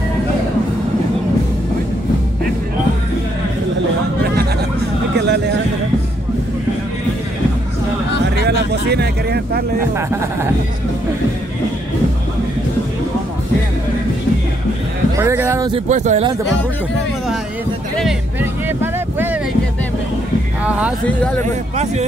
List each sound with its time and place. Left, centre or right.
8.4 s vehicle: right
15.1 s speech: centre
15.7 s speech: right
17.9 s music: centre
20.6 s speech: centre